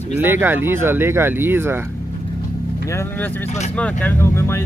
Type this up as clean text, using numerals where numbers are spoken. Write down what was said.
Legaliza, legaliza. Minha serviço falou assim, mano, quero o meu marido.